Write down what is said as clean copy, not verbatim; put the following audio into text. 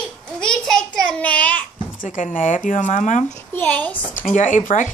We take a nap. You took a nap, you and Mama? Yes. And y'all ate breakfast?